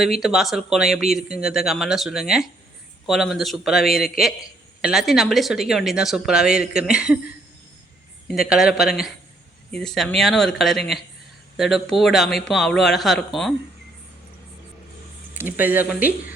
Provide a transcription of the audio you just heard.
வீட்டு வாசல் கோலம் எப்படி இருக்குங்கிறத கமெண்டில் சொல்லுங்கள். கோலம் வந்து சூப்பராகவே இருக்குது. எல்லாத்தையும் நம்மளே சொல்லிக்க வேண்டியதுதான், சூப்பராகவே இருக்குன்னு. இந்த கலரை பாருங்கள், இது செம்மையான ஒரு கலருங்க. அதோட பூவோட அமைப்பும் அவ்வளோ அழகாக இருக்கும். இப்போ இதை கொண்டு.